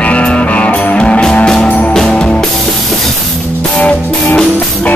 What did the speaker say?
(no speech)